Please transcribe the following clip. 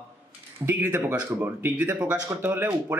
ডিগ্রিতে প্রকাশ করব। ডিগ্রিতে প্রকাশ করতে হলে উপরে